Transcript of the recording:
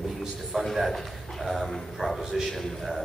Means to fund that proposition.